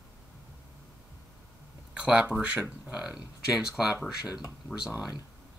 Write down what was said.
James Clapper should resign.